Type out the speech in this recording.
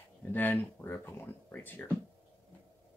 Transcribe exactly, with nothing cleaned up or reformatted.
And then we're gonna put one right here.